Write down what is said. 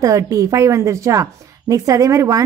30, 5 வந்துருச்சா? நெக்ஸ்ட் அதே மாதிரி 1.